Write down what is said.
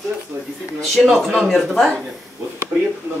Щенок номер 2.